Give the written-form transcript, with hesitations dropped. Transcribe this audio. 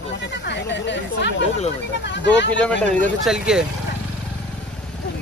2 kilometre. 2 kilometre इधर से चल के.